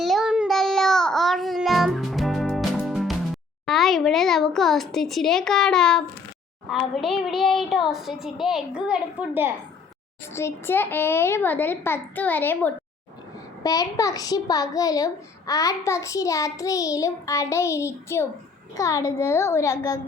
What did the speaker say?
ഉണ്ടല്ലോ ഒരെണ്ണം. ഇവിടെ നമുക്ക് ഓസ്ട്രിച്ചിനെ കാണാം. അവിടെ ഇവിടെയായിട്ട് ഓസ്ട്രിച്ചിന്റെ എഗ്ഗ് കിടപ്പുണ്ട്. ഓസ്ട്രിച്ച് 7 മുതൽ 10 വരെ മുട്ട. പെൺപക്ഷി പകലും ആൺപക്ഷി രാത്രിയിലും അടയിരിക്കും. കാണുന്നത്.